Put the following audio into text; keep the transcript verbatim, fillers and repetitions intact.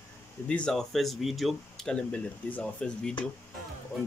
This is our first video ka lembe leri. This is our first video on.